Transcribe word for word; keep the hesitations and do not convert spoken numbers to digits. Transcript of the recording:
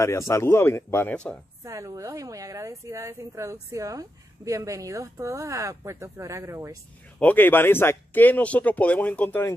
Saluda, Vanessa. Saludos y muy agradecida de esa introducción. Bienvenidos todos a Puerto Flora Growers. Ok, Vanessa, ¿qué nosotros podemos encontrar en